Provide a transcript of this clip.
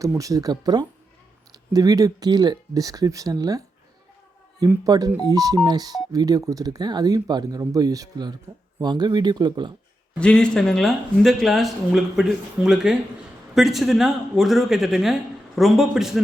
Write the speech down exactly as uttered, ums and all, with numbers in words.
முடிச்சதுக்கப்புறம் இந்த வீடியோ கீழே டிஸ்கிரிப்ஷனில் important easy maths video கொடுத்துருக்கேன், அதையும் பாருங்கள், ரொம்ப யூஸ்ஃபுல்லாக இருக்கும். வாங்க வீடியோக்குள்ளே போகலாம். ஜீனியஸ் தங்கங்களா, இந்த கிளாஸ் உங்களுக்கு பிடி உங்களுக்கு பிடிச்சதுன்னா ஒரு தடவை கைத்தட்டுங்க, ரொம்ப பிடிச்சதுன்னா.